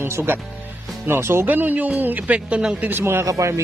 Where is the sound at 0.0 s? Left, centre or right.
Right.